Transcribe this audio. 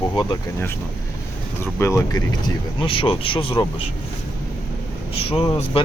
Погода, звісно, зробила корективи. Ну що зробиш? Що збере?